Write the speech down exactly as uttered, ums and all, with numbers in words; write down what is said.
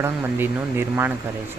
મંદિરનું નિર્માણ કરે છે.